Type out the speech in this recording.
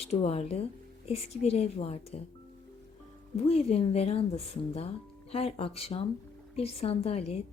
Duvarlı eski bir ev vardı. Bu evin verandasında her akşam bir sandalye.